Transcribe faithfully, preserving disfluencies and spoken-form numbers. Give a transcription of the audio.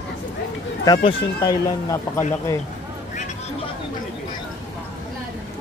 Tapos yung Thailand, napakalaki.